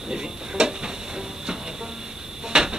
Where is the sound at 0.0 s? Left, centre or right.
Right.